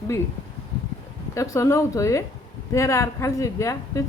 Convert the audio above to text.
બી. 109 જોઈએ. There are ખાલી જગ્યા.